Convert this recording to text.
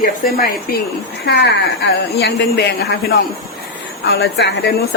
ยบใส่ไม้ปิ้งท่าอิหยังแดงๆอะค่ะพี่น้อง เอาละจ้ะเดี๋ยวหนู